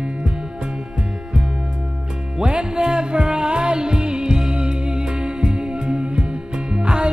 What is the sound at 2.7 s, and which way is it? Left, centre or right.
Music, centre.